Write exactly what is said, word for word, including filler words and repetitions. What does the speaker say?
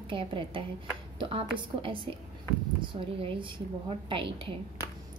Cap रहता है, तो आप इसको ऐसे, सॉरी गाइस ये बहुत टाइट है।